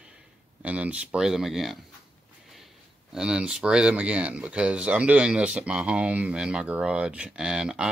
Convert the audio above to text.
And then spray them again. And then spray them again, because I'm doing this at my home in my garage, and I